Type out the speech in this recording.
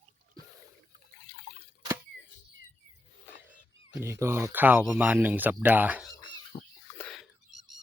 นี่ก็ข้าวประมาณ1 สัปดาห์